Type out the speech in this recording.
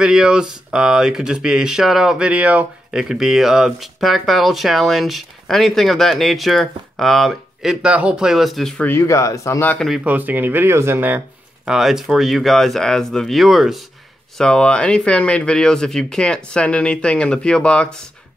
Videos. It could just be a shout out video. It could be a pack battle challenge, anything of that nature. That whole playlist is for you guys. I'm not going to be posting any videos in there. It's for you guys as the viewers. So any fan-made videos, if you can't send anything in the P.O. Box,